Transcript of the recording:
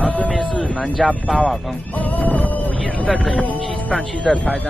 然后对面是南迦巴瓦峰，我一直在等云气散去再拍。